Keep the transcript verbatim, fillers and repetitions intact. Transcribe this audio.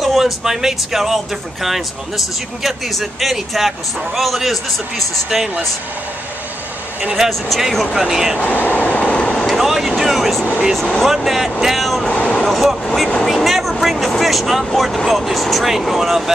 Ones, my mate's got all different kinds of them. This is, you can get these at any tackle store. All it is, this is a piece of stainless, and it has a J-hook on the end. And all you do is, is run that down the hook. We, we never bring the fish on board the boat. There's a train going on back.